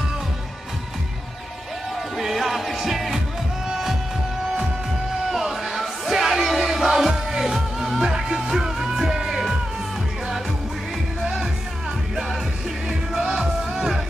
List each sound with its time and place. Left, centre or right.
2.1 s music: centre
5.3 s a sound: centre
6.4 s music: centre
13.1 s music: centre